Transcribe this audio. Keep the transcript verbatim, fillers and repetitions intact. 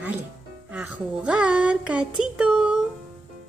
Vale, a jugar, cachito.